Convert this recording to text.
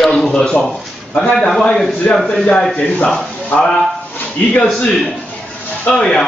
要如何冲？刚才讲过，一个质量增加还减少。好啦，一个是二氧。